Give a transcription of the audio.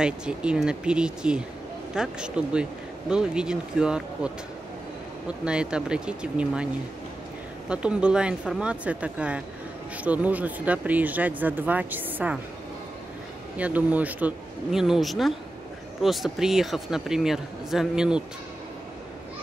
Именно перейти так, чтобы был виден QR-код. Вот на это обратите внимание. Потом была информация такая, что нужно сюда приезжать за 2 часа. Я думаю, что не нужно. Просто приехав, например, за минут.